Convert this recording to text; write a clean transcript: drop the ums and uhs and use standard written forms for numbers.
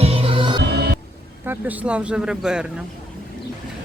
Та пішла вже в реберню.